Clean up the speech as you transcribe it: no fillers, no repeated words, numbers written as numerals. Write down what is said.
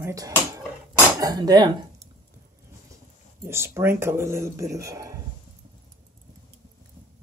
Right, and then you sprinkle a little bit of.